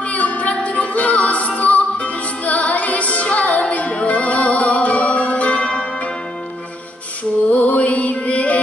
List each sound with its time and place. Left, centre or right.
0.0 s music: left
7.5 s music: left